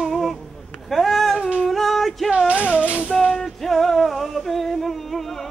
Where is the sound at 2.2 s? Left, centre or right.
Right.